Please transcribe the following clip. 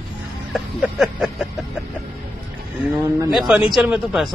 नहीं, फर्नीचर में तो पैसा।